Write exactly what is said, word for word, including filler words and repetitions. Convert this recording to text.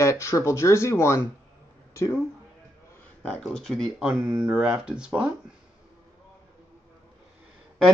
Triple jersey, one, two. That goes to the undrafted spot. And